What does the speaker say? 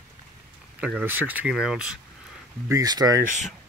I got a 16-ounce Beast Ice.